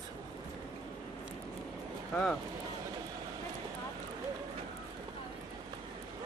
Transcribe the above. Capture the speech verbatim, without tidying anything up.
हाँ।